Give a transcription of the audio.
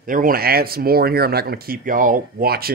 Then we're going to add some more in here. I'm not going to keep y'all watching.